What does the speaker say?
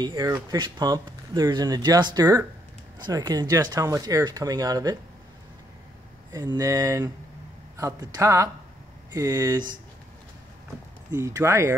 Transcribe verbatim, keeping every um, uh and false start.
The air fish pump, there's an adjuster so I can adjust how much air is coming out of it. And then out the top is the dry air.